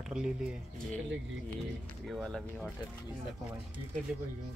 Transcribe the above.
Water lily है. ये वाला भी वाटर. देखो भाई. इकडले पण घेऊन.